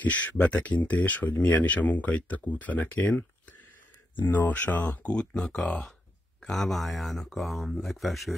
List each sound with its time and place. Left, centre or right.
0.0 s speech: left
4.3 s speech: left; by 8.4 s centre